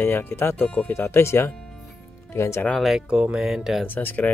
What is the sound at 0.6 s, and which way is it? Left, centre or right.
Speech, left.